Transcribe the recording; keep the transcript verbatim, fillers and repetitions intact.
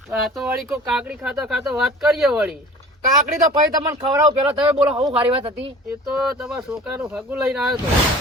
આ તો વળી કોઈ કાકડી ખાતા ખાતા વાત કરીએ વળી. કાકડી તો પછી તમને ખવડાવું, પેલા તમે બોલો, હું સારી વાત હતી. એ તો તમારા છોકરાનું હગું લઈને આવ્યો તો.